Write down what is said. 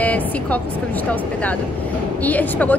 Secaucus, que a gente tá hospedado. E a gente pagou